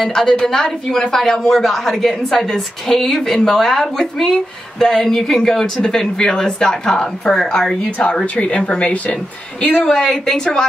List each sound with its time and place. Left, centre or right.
0.0 s speech: centre
8.4 s speech: left